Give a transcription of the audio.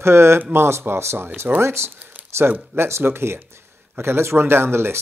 Per Mars bar size, all right? So let's look here. Okay, let's run down the list.